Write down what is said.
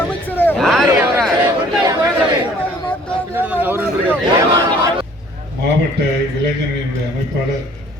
மாவட்ட இளைஞரணியினுடைய அமைப்பாளர்.